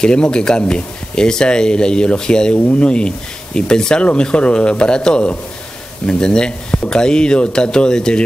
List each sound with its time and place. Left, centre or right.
0.0 s speech: centre